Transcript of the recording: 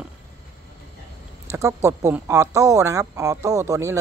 แล้วก็กดปุ่ม auto นะครับ auto ตัวนี้เลย